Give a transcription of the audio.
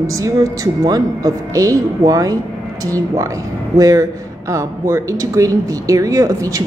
0 to 1 of ay dy, where we're integrating the area of each of